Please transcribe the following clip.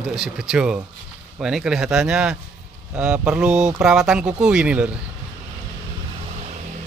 Untuk si Bejo. Wah, ini kelihatannya perlu perawatan kuku ini, lur.